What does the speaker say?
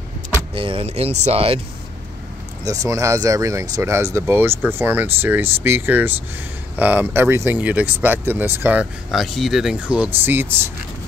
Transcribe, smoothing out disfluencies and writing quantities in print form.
And inside, this one has everything. So it has the Bose Performance Series speakers, everything you'd expect in this car, heated and cooled seats.